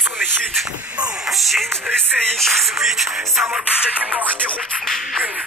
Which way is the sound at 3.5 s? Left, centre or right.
Centre.